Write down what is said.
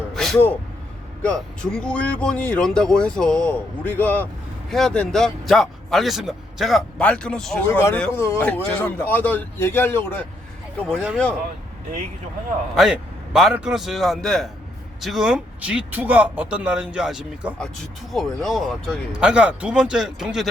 그래서 그러니까 중국, 일본이 이런다고 해서 우리가 해야 된다? 자, 알겠습니다. 제가 말 끊어서 아, 왜 말을 죄송한데요. 끊어요? 아니, 왜? 죄송합니다. 아, 나 얘기하려고 그래. 그러니까 뭐냐면 내 얘기 좀 하자. 아니, 말을 끊어서 죄송한데 지금 G2가 어떤 나라인지 아십니까? 아, G2가 왜 나와 갑자기? 아니, 그러니까 두 번째 경제.